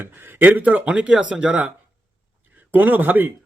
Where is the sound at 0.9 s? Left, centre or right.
Right.